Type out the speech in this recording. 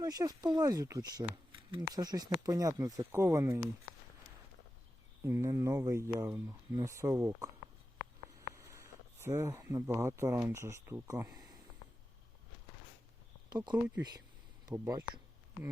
Ну, зараз полазю тут ще. Ну, це щось непонятне, це коване і не нове явно, не совок. Це набагато раніша штука. Покрутюсь, побачу.